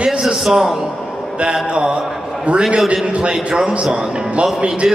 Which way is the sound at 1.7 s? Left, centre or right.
Right.